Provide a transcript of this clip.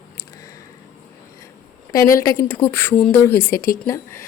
প্যানেলটা কিন্তু খুব সুন্দর হয়েছে, ঠিক না?